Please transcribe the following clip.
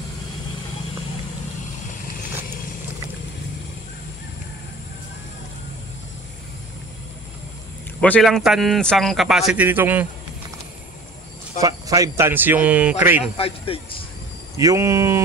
Boss, ilang tons ang capacity nitong 5 tons yung crane? 5 states. Yung